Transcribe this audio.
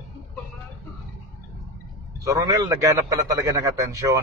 So, Ronel, naghanap ka lang talaga ng atensyon.